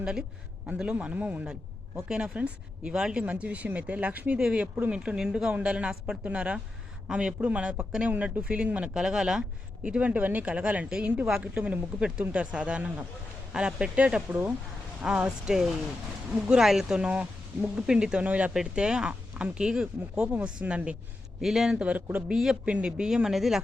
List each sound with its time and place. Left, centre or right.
0.0 s speech: centre
9.0 s speech: centre; by 14.5 s right
15.0 s speech: centre
21.4 s speech: centre
21.8 s speech: right
22.3 s speech: centre
22.6 s speech: centre